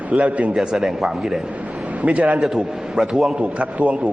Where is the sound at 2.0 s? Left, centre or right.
Right.